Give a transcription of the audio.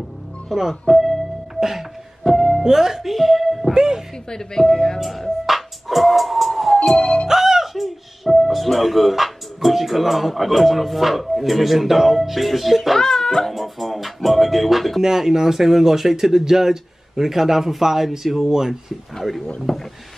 Hold on. What? He played a banker. I lost. I smell good. Gucci cologne. I don't wanna fuck. Give me some dough. She thirsty. Blow on my phone. Marvin Gaye with the That, you know what I'm saying? We're gonna go straight to the judge. We're gonna count down from 5 and see who won. I already won.